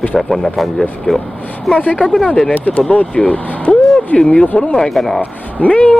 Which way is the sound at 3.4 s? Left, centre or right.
Left.